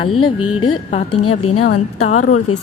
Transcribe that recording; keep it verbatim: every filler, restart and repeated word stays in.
நல்ல வீடு பார்த்தீங்க அப்படின்னா வந்து தார் ரோடு ஃபேஸ்.